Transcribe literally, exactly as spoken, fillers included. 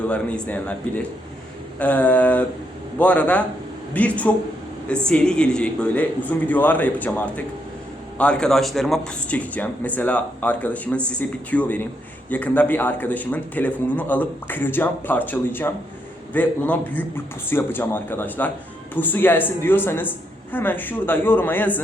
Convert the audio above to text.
Videolarını izleyenler bilir. Ee, bu arada birçok seri gelecek böyle. Uzun videolar da yapacağım artık. Arkadaşlarıma pusu çekeceğim. Mesela arkadaşımın, size bir tüyo vereyim. Yakında bir arkadaşımın telefonunu alıp kıracağım, parçalayacağım. Ve ona büyük bir pusu yapacağım arkadaşlar. Pusu gelsin diyorsanız hemen şurada yoruma yazın.